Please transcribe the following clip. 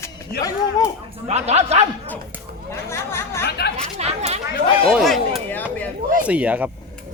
โอ้ย เสียครับ